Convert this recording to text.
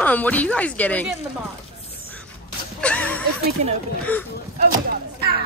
What are you guys getting? We're getting the Mott's. If we can open it. Oh, we got it.